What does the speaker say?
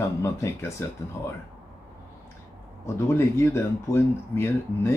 Kan man tänka sig att den har. Och då ligger ju den på en mer